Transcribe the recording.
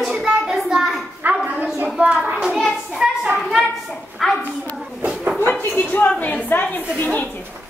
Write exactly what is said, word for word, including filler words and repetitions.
Считай доска. Один, два, три, Саша, прячься. Один. Стульчики черные в заднем кабинете.